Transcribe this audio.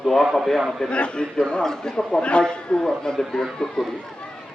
দোয়া হবে আমাদের নেত্রীর জন্য। আমি দুটো কথা একটু আপনাদের বিরক্ত করি।